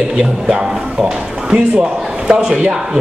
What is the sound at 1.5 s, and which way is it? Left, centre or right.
Speech, centre.